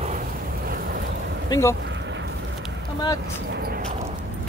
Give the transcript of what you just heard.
Bingo. Kom Max.